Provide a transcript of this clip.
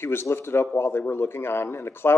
He was lifted up while they were looking on, and a cloud